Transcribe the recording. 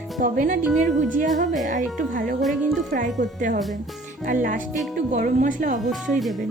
তবে না ডিমের ভুজিয়া হবে। আর একটু ভালো করে কিন্তু ফ্রাই করতে হবে। আর লাস্টে একটু গরম মশলা অবশ্যই দেবেন।